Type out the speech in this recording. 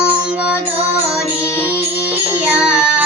ধরিয়া।